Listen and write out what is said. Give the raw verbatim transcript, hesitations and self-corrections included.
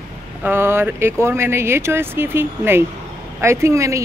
और एक और मैंने ये चॉइस की थी, नहीं, I think मैंने।